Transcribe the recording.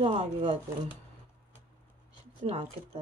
포장하기가 좀 쉽지는 않겠다.